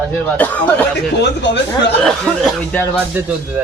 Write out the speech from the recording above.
খোঁজ কবে? ওইটার বাদ দিয়ে 14।